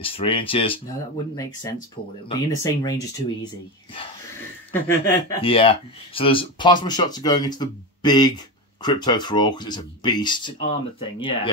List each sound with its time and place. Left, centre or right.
0.0 s speech: centre
4.8 s speech: centre